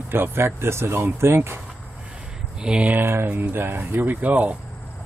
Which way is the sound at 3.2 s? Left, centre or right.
Right.